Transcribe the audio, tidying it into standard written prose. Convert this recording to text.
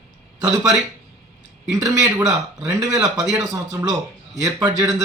తదుపరి ఇంటర్మీడియట్ కూడా 2017 సంవత్సరంలో ఏర్పాటు చేయడం.